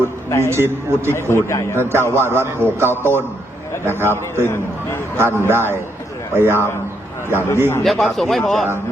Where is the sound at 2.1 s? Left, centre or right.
Right.